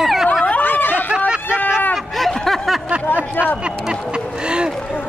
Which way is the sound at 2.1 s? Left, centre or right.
Centre.